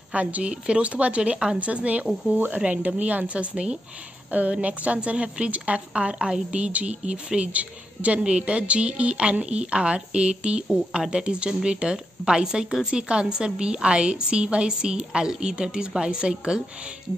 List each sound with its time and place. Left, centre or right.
0.1 s speech: right